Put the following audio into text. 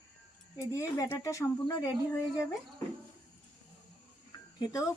এ দিয়ে ব্যাটারটা সম্পূর্ণ রেডি হয়ে যাবে। খেতেও।